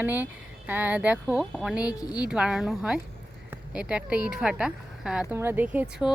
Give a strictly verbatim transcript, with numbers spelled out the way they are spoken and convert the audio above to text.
এখানে দেখো অনেক ইট বানানো হয়। এটা একটা ইট ভাটা, তোমরা দেখেছো।